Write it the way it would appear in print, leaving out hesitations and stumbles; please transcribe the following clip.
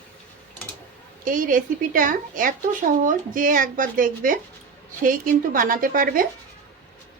এই রেসিপিটা এত সহজ যে একবার দেখবে সেই কিন্তু বানাতে পারবে।